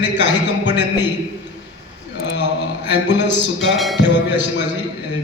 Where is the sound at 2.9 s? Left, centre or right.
Left.